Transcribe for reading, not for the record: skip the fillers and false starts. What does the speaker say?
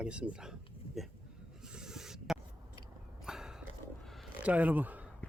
하겠습니다. 예. 자, 여러분.